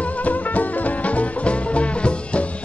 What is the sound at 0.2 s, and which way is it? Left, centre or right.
Music, left.